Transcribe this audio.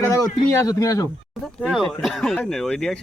তুমি আসো, তুমি আসো। ওই।